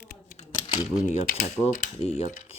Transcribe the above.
이분이 이렇게 하고 팔이 이렇게.